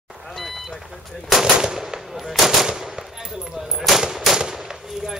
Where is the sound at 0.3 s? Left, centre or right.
Centre.